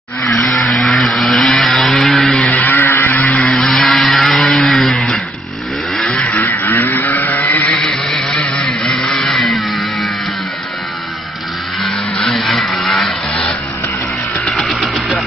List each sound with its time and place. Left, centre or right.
0.4 s vehicle: centre
2.0 s a sound: centre
2.3 s a sound: centre
2.6 s vehicle: left
3.6 s vehicle: centre
6.2 s vehicle: left
7.7 s vehicle: centre
9.4 s music: centre
11.8 s a sound: centre
12.8 s vehicle: centre
14.4 s music: centre